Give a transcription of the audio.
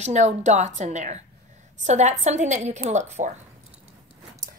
No dots in there. So that's something that you can look for.